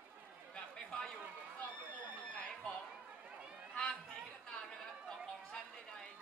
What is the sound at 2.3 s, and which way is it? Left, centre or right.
Speech, left.